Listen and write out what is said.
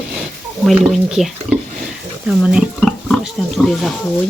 Малюнькі. Там вони ось там туди заходять.